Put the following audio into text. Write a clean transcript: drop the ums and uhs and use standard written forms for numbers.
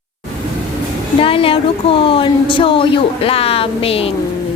ได้แล้วทุกคนโชยุราเมง